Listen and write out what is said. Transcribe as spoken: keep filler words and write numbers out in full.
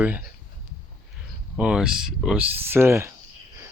Ось, ось це.